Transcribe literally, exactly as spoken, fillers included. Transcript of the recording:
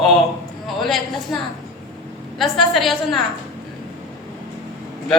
Oh, ulit, last na. Last na, seryoso na.